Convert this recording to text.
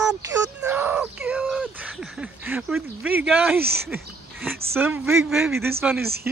Cute, no, cute! With big eyes. So big baby. This one is